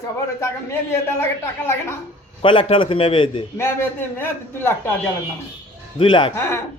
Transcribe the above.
খবর টাকা মেয়ে বিয়ে দেওয়া লাগে, টাকা লাগে না। কয় লাখ টাকা লাগছে মেয়ে বিয়েতে? মেয়ে বিয়েতে মেয়ে 2 লাখ টাকা দেওয়া লাগলাম। 2 লাখ? হ্যাঁ।